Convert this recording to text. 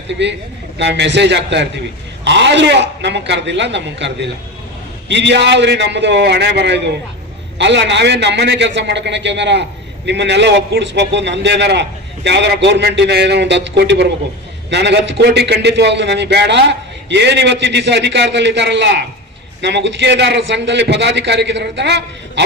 ಇರ್ತೀವಿ, ನಾವು ಮೆಸೇಜ್ ಹಾಕ್ತಾ ಇರ್ತೀವಿ. ಆದ್ರೂ ನಮಗ್ ಕರ್ದಿಲ್ಲ, ನಮಗ್ ಕರ್ದಿಲ್ಲ. ಇದ್ಯಾವ್ದ್ರಿ ನಮ್ಮದು ಹಣೆ ಬರ ಇದು? ಅಲ್ಲ, ನಾವೇ ನಮ್ಮನೆ ಕೆಲಸ ಮಾಡ್ಕೊಳಕ್ಕೆ ಏನಾರ ನಿಮ್ಮನ್ನೆಲ್ಲ ಒಗ್ಗೂಡಿಸ್ಬೇಕು, ನಂದೇನಾರ ಯಾವ್ದಾರ ಗೌರ್ಮೆಂಟಿಂದ ಏನಾರ ಒಂದು 10 ಕೋಟಿ ಬರ್ಬೇಕು. ನನಗೆ 10 ಕೋಟಿ ಖಂಡಿತವಾಗ್ಲೂ ನನಗೆ ಬೇಡ. ಏನ್ ಇವತ್ತಿನ ದಿವಸ ಅಧಿಕಾರದಲ್ಲಿ ಇದ್ದಾರಲ್ಲ, ನಮ್ಮ ಗುತ್ತಿಗೆದಾರರ ಸಂಘದಲ್ಲಿ ಪದಾಧಿಕಾರಿಗಳಿದಾರ.